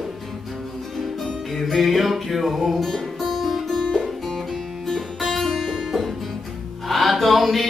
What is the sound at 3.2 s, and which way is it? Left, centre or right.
Music, centre.